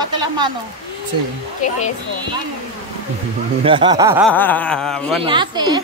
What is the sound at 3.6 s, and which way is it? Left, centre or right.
Speech, centre.